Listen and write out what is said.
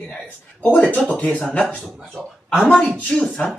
けないです。ここでちょっと計算楽しておきましょう。あまり13